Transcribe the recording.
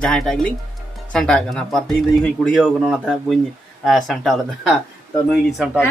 ᱡᱟᱦᱟᱸᱭᱴᱟᱜ ᱜᱮᱞᱤᱧ ᱥᱟᱢᱴᱟᱣᱮᱫ ᱠᱟᱱᱟ᱾ ᱯᱟᱨ ᱛᱮᱦᱮᱧ ᱫᱚ ᱤᱧ ᱦᱚᱸᱧ ᱠᱩᱲᱤᱭᱟᱹᱣ ᱠᱟᱱᱟ, ᱚᱱᱟᱛᱮ ᱵᱟᱹᱧ ᱥᱟᱢᱴᱟᱣ ᱞᱮᱫᱟ᱾ ᱛᱚ ᱱᱩᱭ ᱜᱤᱧ ᱥᱟᱢᱴᱟᱣ᱾